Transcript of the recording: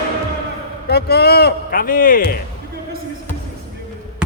깎아! 까비.